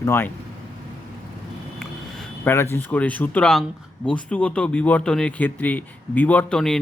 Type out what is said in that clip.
নয়। প্যারা চেঞ্জ করে, সুতরাং বস্তুগত বিবর্তনের ক্ষেত্রে বিবর্তনের